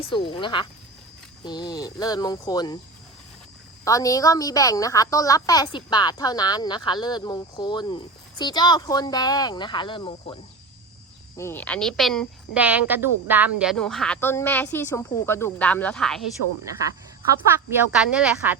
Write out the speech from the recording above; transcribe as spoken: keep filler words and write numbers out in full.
สูงนะคะ นี่เลิศมงคล ตอนนี้ก็มีแบ่งนะคะ ต้นละ แปดสิบ บาทเท่านั้นนะคะ เลิศมงคล สีจะออกโทนแดงนะคะ เลิศมงคล นี่ อันนี้เป็นแดงกระดูกดำเดี๋ยวหนูหาต้นแม่ที่ชมพูกระดูกดำแล้วถ่ายให้ชมนะคะเขาฝักเดียวกันนี่แหละค่ะ